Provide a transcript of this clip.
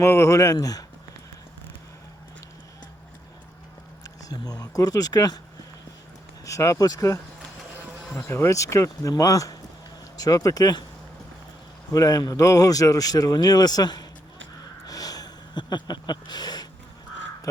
Зимове гуляння. Зимова курточка, шапочка, рукавички нема, чопики. Гуляємо недовго, вже розчервонілися.